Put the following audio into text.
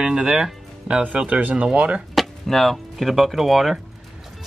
Into there. Now the filter is in the water. Now get a bucket of water.